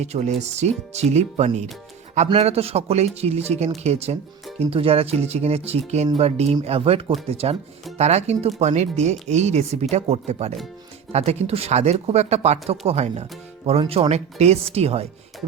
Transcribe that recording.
চলে এসেছি চিলি পনির। আপনারা তো সকলেই চিলি চিকেন খেয়েছেন, কিন্তু যারা চিলি চিকেনের চিকেন বা ডিম অ্যাভয়েড করতে চান তারা কিন্তু পনির দিয়ে এই রেসিপিটা করতে পারেন। তাতে কিন্তু স্বাদের খুব একটা পার্থক্য হয় না, বরঞ্চ অনেক টেস্টি হয়।